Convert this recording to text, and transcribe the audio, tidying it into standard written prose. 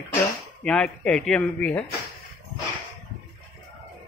यहाँ एक ATM भी है।